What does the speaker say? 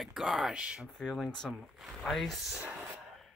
Gosh. I'm feeling some ice.